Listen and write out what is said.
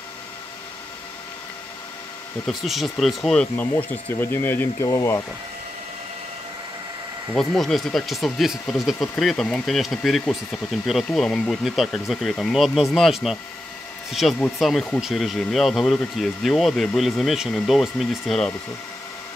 Это все сейчас происходит на мощности в 1,1 киловатта. Возможно, если так часов 10 подождать в открытом, он, конечно, перекосится по температурам, он будет не так, как в закрытом. Но однозначно сейчас будет самый худший режим. Я вот говорю, как есть. Диоды были замечены до 80 градусов.